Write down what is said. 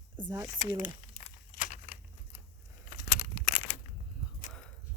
Зацвіли.